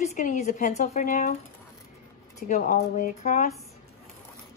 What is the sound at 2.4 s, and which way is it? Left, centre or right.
Speech, left.